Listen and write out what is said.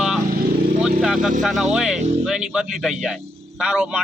ઓછા કક્ષાના હોય તો એની બદલી થઈ જાય. સારો માણસ.